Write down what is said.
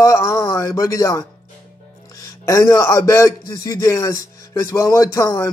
I break it down. And I beg to see you dance just one more time.